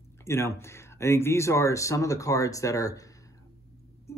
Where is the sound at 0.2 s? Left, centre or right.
Centre.